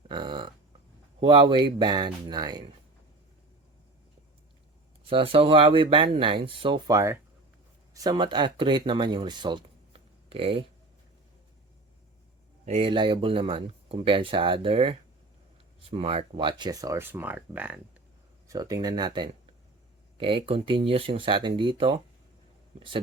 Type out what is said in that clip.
Huawei Band 9. So, sa Huawei Band 9, so far, somewhat accurate naman yung result. Okay? Reliable naman compared sa other smartwatches or smart band. So, tingnan natin. Okay, continuous yung sa atin dito. Sa